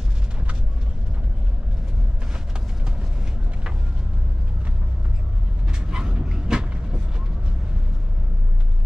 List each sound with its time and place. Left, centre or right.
5.7 s vehicle: right